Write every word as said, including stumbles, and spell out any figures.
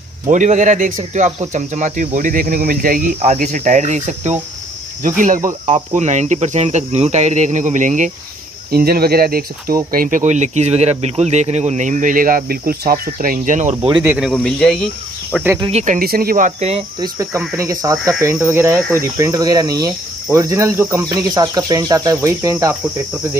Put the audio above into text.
Body वगैरह देख सकते हो, आपको चमचमाती हुई बॉडी देखने को मिल जाएगी। आगे से टायर देख सकते हो जो कि लगभग आपको नब्बे परसेंट तक न्यू टायर देखने को मिलेंगे। इंजन वगैरह देख सकते हो, कहीं पे कोई लीकेज वगैरह बिल्कुल देखने को नहीं मिलेगा, बिल्कुल साफ सुथरा इंजन और बॉडी देखने को मिल जाएगी। और ट्रैक्टर की कंडीशन की बात करें तो इस पर कंपनी के साथ का पेंट वगैरह है, कोई रिपेंट वगैरह नहीं है। ओरिजिनल जो कंपनी के साथ का पेंट आता है वही पेंट आपको ट्रैक्टर पे।